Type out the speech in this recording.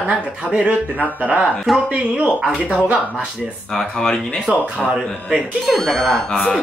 なんか食べるってなったら、プロテインをあげた方がマシです。あ、代わりにね。そう、変わる。で、危険だから、すぐ。